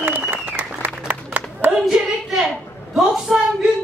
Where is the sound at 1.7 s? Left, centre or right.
Centre.